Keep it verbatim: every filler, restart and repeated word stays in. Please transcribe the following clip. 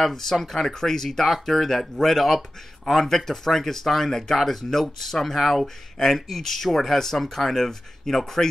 Some kind of crazy doctor that read up on Victor Frankenstein, that got his notes somehow, and each short has some kind of, you know, crazy